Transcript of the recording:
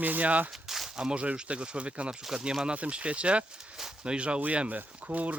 A może już tego człowieka na przykład nie ma na tym świecie, no i żałujemy.